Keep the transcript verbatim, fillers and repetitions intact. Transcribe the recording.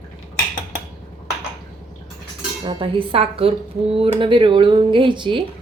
आता ही साखर पूर्ण विरघळून घ्यायची.